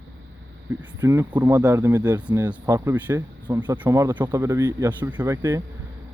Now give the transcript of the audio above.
Bir üstünlük kurma derdi mi dersiniz? Farklı bir şey. Sonuçta Çomar da çok da böyle bir yaşlı bir köpek değil.